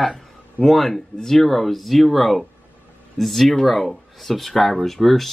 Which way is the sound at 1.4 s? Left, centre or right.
Centre.